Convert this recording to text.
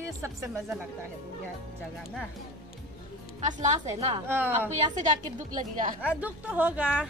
ये सबसे मजा लगता है ये जगह ना। आज लास्ट है ना, आपको यहाँ से जाके दुख लगेगा। दुख तो होगा।